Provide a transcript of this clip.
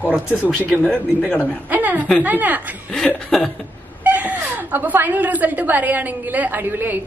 കുറച്ച് സൂക്ഷിക്കേണ്ടത് നിന്റെ കടമയാണ്. അപ്പൊ ഫൈനൽ റിസൾട്ട് പറയുകയാണെങ്കിൽ അടിപൊളിയായി.